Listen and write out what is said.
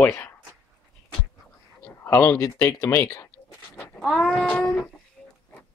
Boy, how long did it take to make?